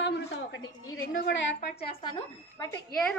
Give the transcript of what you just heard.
అమృతం ఒకటి, ఈ రెండు కూడా ఏర్పాటు చేస్తాను. బట్ ఏ